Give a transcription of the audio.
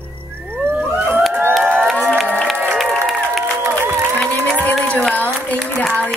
My name is Haley Joel. Thank you to Ali.